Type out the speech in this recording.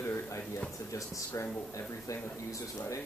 Idea to just scramble everything that the user's writing.